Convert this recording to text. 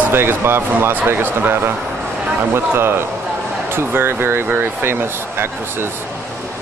Vegas Bob from Las Vegas, Nevada. I'm with two very, very, very famous actresses.